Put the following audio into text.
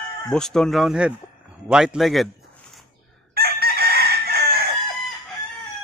Boston Roundhead, white-legged.